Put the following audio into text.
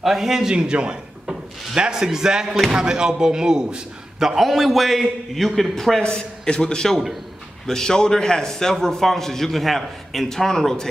A hinging joint. That's exactly how the elbow moves. The only way you can press is with the shoulder. The shoulder has several functions. You can have internal rotation.